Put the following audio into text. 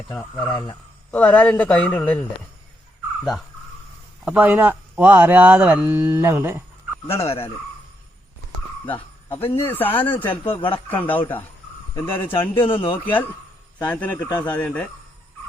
വരാലിന. അപ്പോൾ വരാലിന്റെ കൈയിന്റെ ഉള്ളിലുണ്ട് ഇതാ. അപ്പോൾ അതിനെ അറിയാതെ വല്ലം കൊണ്ട് ഇതാണ് വരാല് ഇതാ. അപ്പം ഇനി സാധനം ചിലപ്പോൾ ഇവിടൊക്കെ ഉണ്ടാവും കേട്ടോ. എന്തായാലും ചണ്ടി ഒന്ന് നോക്കിയാൽ സാധനത്തിനെ കിട്ടാൻ സാധ്യതയുണ്ട്.